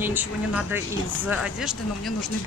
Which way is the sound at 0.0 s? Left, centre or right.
Centre.